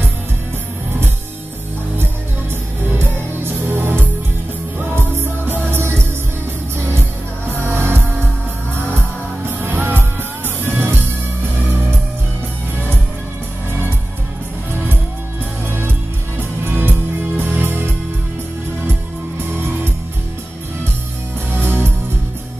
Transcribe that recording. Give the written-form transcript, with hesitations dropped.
Aquele último beijo, essa noite despedida.